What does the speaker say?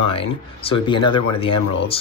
So it'd be another one of the emeralds.